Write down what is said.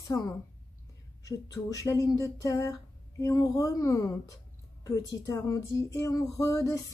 Je touche la ligne de terre et on remonte. Petit arrondi et on redescend.